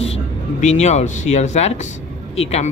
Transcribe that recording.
Vinyols i els Arcs i Can.